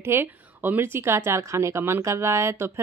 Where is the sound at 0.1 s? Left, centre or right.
Right.